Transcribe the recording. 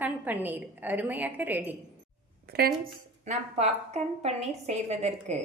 பன்னீர் அருமையாக ready. Friends, நாம் popcorn பன்னீர் செய்வதற்கு.